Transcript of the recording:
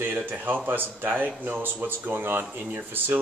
Data to help us diagnose what's going on in your facility.